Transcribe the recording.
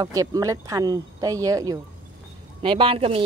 เก็บเมล็ดพันธุ์ได้เยอะอยู่ ในบ้านก็มี